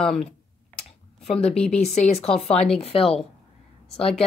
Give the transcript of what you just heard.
From the BBC. It's called Finding Phil. So I guess.